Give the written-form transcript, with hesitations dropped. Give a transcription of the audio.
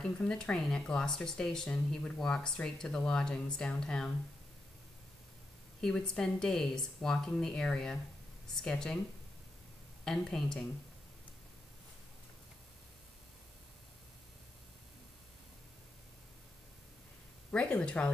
From the train at Gloucester Station, he would walk straight to the lodgings downtown. He would spend days walking the area, sketching and painting. Regular trolley.